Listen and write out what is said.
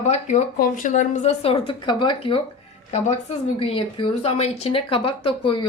Kabak yok. Komşularımıza sorduk, kabak yok. Kabaksız bugün yapıyoruz ama içine kabak da koyuyoruz.